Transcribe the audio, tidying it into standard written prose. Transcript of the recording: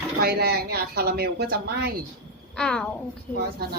ไฟแรงเนี่ยคาราเมลก็จะไหม้ อ้าวโอเค เพราะฉะนั้น